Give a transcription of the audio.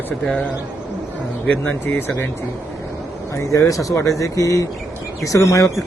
त्या वेदनांची सगळ्यांची. आणि ज्यावेळेस असं वाटायचं की हे सगळं माझ्या बाबतीत.